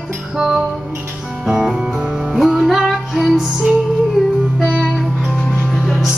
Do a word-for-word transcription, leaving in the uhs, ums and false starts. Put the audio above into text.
The cold moon, I can see you there.